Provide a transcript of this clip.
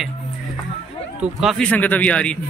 तो काफ़ी संगत अभी आ रही है।